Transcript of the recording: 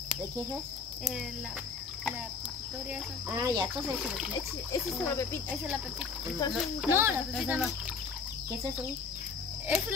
¿De qué es? La pepitoria esa. Ah, ya, entonces esa es la pepita. Esa es la pepita. Entonces, no, la pepita no. ¿Qué es eso? Es